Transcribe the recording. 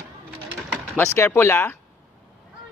Mas careful ah.